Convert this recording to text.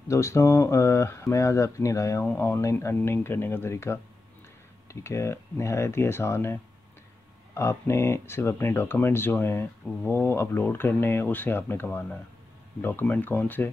दोस्तों, मैं आज आपके लिए लाया हूँ ऑनलाइन अर्निंग करने का तरीका। ठीक है, निहायत ही आसान है। आपने सिर्फ अपने डॉक्यूमेंट्स जो हैं वो अपलोड करने हैं, उससे आपने कमाना है। डॉक्यूमेंट कौन से?